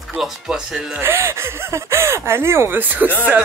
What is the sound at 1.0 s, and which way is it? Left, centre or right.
Speech, right.